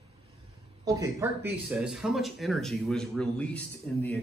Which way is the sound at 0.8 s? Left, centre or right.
Centre.